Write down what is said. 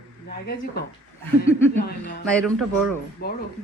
জায়গা যে কম। না, এই রুমটা বড়। বড়।